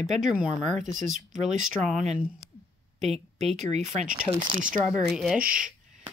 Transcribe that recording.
Bedroom warmer. This is really strong and bakery, French toasty, strawberry-ish.